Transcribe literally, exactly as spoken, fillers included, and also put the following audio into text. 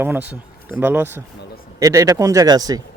কেমন আছো তুমি? ভালো আছো? এটা এটা কোন জায়গা আছে?